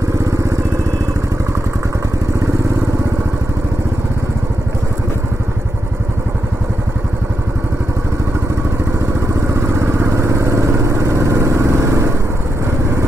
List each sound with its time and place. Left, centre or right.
0.2 s vehicle: right
9.3 s vehicle: right